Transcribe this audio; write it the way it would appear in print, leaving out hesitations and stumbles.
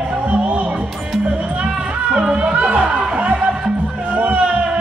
หมด